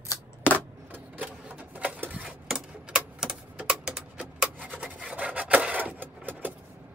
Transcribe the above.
(no speech)